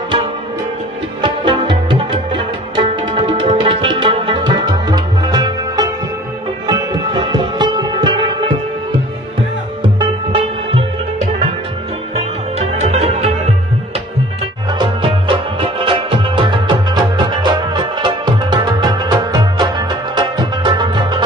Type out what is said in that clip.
(no speech)